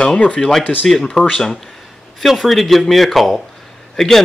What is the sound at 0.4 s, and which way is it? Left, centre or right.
Speech, centre.